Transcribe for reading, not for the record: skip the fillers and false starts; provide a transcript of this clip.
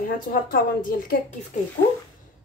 هانتوما القوام ديال الكيك كيف كيكون.